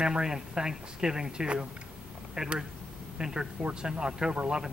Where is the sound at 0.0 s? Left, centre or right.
Centre.